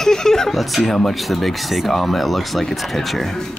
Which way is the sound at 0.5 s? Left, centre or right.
Centre.